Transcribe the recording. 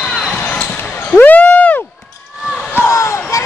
Woo!